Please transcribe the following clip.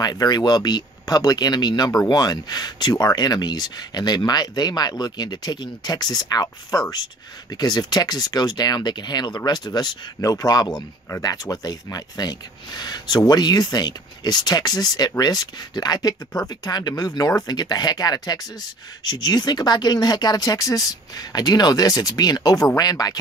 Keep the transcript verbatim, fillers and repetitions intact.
Might very well be public enemy number one to our enemies, and they might they might look into taking Texas out first, because if Texas goes down, they can handle the rest of us no problem, or that's what they might think. So what do you think? Is Texas at risk? Did I pick the perfect time to move north and get the heck out of Texas? Should you think about getting the heck out of Texas? I do know this, it's being overran by